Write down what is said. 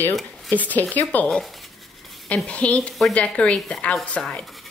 Do is take your bowl and paint or decorate the outside.